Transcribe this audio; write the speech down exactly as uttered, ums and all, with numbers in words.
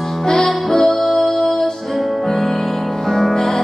Hath washed me.